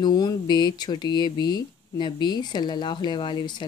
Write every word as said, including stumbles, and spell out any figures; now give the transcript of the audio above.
नून बे छोटी बी नबी सल्लल्लाहु अलैहि वसल्लम।